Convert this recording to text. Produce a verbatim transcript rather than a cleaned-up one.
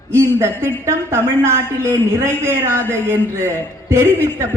இந்த திட்டம் தமிழ்நாட்டிலே நிறைவேறாது என்று தெரிவித்த.